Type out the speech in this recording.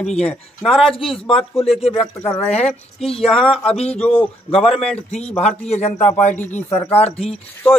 भी हैं। नाराजगी इस बात को लेके व्यक्त कर रहे हैं कि यहाँ अभी जो गवर्नमेंट थी, भारतीय जनता पार्टी की सरकार थी, तो।